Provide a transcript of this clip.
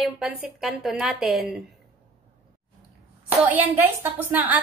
Yung pansit canton natin. So, ayan guys, tapos na ang